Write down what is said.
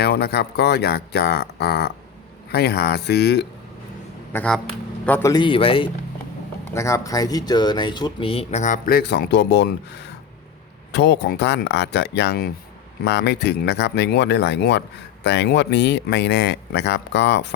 นะครับก็อยากจะ ให้หาซื้อ นะครับลอตเตอรี่ไว้ นะครับ ใครที่เจอในชุดนี้นะครับ เลข 2 ตัวบน โชคของท่านอาจจะยังมาไม่ถึงนะครับ ในงวดได้หลายงวด แต่งวดนี้ไม่แน่นะครับ ก็